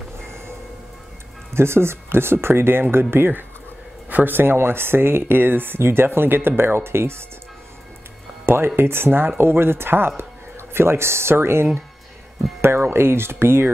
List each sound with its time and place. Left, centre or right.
1.5 s speech: right
8.5 s speech: right